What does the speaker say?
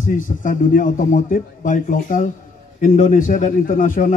Serta dunia otomotif baik lokal, Indonesia dan internasional.